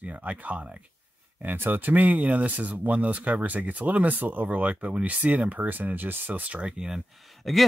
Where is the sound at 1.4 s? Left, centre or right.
Right.